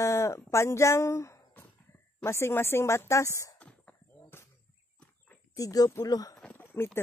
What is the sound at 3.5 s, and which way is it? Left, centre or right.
Whispering, centre.